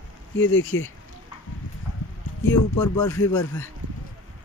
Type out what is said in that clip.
ये देखिए, ये ऊपर बर्फ़ ही बर्फ़ है।